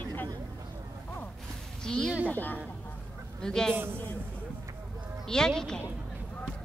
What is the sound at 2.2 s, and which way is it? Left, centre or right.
Speech, left.